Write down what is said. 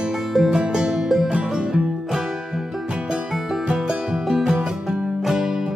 (no speech)